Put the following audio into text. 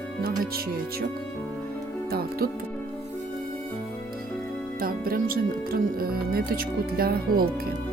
На гачечок. Так, тут так, беремо вже ниточку для голки.